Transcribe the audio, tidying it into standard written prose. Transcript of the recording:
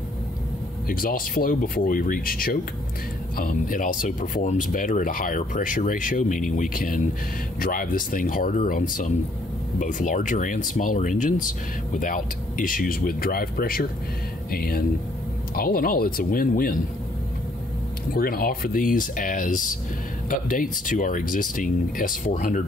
Exhaust flow before we reach choke. It also performs better at a higher pressure ratio, meaning we can drive this thing harder on some both larger and smaller engines without issues with drive pressure. And all in all, it's a win-win. We're going to offer these as updates to our existing S400.